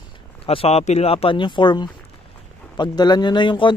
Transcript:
At sa fill upan yung form. Pagdala nyo na yung